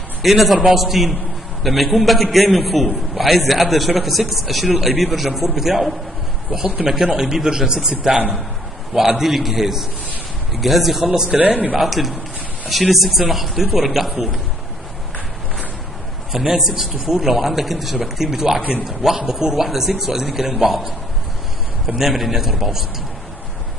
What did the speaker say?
إيه NAT 64؟ لما يكون packet جاي من 4 وعايز يعدل شبكة 6، اشيل ال IP version 4 بتاعه واحط مكانه IP version 6 بتاعنا واعديه للجهاز. الجهاز يخلص كلام يبعت لي، اشيل ال 6 اللي أنا حطيته وارجع 4. فال NAT 6 to 4 لو عندك انت شبكتين بتوعك انت، واحدة 4 واحدة 6، وعايزين يتكلموا بعض، فبنعمل ال NAT 64.